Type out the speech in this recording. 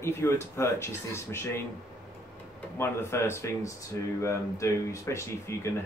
If you were to purchase this machine, one of the first things to do, especially if you're going to